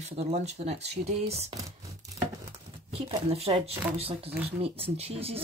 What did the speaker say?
For their lunch for the next few days. Keep it in the fridge, obviously, because there's meats and cheeses.